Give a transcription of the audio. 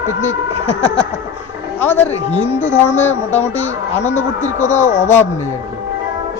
Picnic. আমাদের হিন্দু ধর্মে মোটামুটি আনন্দ ফুর্তির কোথাও অভাব নেই আর কি।